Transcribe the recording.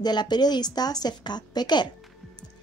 De la periodista Şefkat Peker.